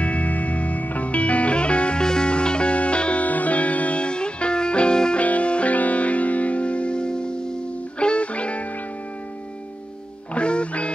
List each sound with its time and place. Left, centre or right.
0.0 s music: left
3.3 s music: left
5.2 s music: left
10.3 s music: left